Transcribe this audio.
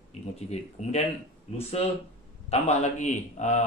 Demotivate. Kemudian lusa tambah lagi.